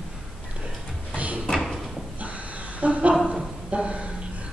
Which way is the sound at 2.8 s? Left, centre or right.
Right.